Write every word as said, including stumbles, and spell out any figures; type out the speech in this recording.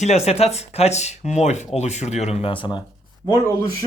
Asetat kaç mol oluşur diyorum ben sana. Mol oluşur.